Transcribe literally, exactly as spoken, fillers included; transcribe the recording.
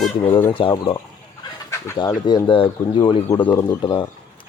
ஊற்றி மெதுவாக தான் சாப்பிடும். காலத்தையும் அந்த குஞ்சு கோழி கூட திறந்து விட்டனா.